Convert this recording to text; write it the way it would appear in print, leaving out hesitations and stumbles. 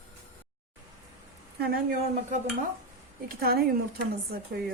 Hemen yoğurma kabıma 2 tane yumurtamızı koyuyorum.